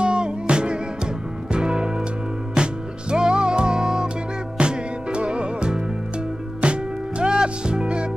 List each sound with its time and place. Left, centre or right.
0.0 s music: right